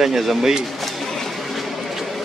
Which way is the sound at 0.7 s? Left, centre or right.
Centre.